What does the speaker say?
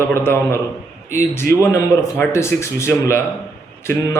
బాధపడతా ఉన్నారు. ఈ జీవో నెంబర్ 46 విషయంలో చిన్న.